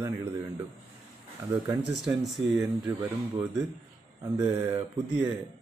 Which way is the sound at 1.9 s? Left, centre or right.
Centre.